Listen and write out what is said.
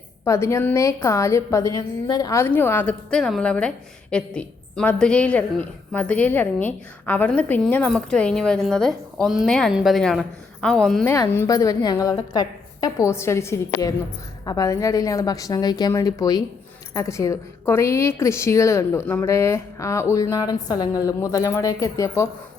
11:15, 11:30 അതിന് അകത്ത് നമ്മളവിടെ എത്തി. മധുരയിലിറങ്ങി. അവിടെ നിന്ന് പിന്നെ നമുക്ക് ട്രെയിൻ വരുന്നത് 1:50-നാണ്. ആ 1:50 വരെ ഞങ്ങളവിടെ കട്ട പോസ്റ്റ് അടിച്ചിരിക്കുകയായിരുന്നു. അപ്പോൾ അതിന്റെ ഇടയിൽ ഞങ്ങൾ ഭക്ഷണം കഴിക്കാൻ വേണ്ടി പോയി, അതൊക്കെ ചെയ്തു. കുറേ കൃഷികൾ കണ്ടു. നമ്മുടെ ആ ഉൾനാടൻ സ്ഥലങ്ങളിൽ മുതലമടയൊക്കെ എത്തിയപ്പോൾ.